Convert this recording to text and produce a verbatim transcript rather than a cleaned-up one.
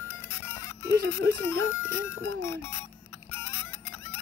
Use your boost and jump, man. Come on.